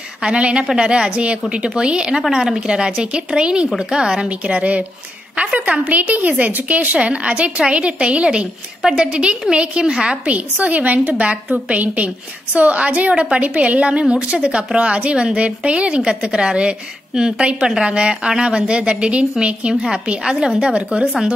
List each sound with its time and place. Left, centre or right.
0.2 s a woman's voice: right
4.3 s a woman's voice: right
10.2 s a woman's voice: right
19.7 s a woman's voice: centre
20.6 s a woman's voice: right